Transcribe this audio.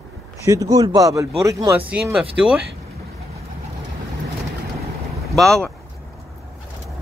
شو تقول بابا؟ البرج مال سيم مفتوح؟ باوع.